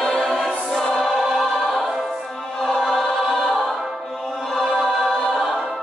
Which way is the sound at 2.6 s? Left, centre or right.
Centre.